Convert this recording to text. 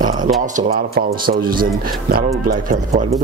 Lost a lot of fallen soldiers in not only Black Panther Party, but the